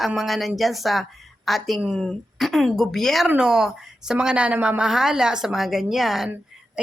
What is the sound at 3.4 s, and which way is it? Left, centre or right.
Speech, centre.